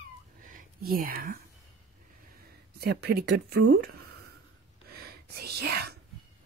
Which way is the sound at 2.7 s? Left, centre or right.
Right.